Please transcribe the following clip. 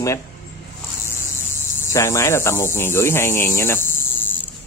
Size máy là tầm 1.500 2.000 nha anh em.